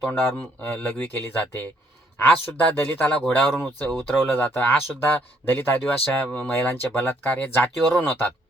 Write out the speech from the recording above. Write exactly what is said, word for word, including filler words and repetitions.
तोंडावर अ, लघवी केली जाते. आजसुद्धा दलिताला घोड्यावरून उच उतरवलं जातं. आजसुद्धा दलित आदिवासी महिलांचे बलात्कार हे जातीवरून होतात.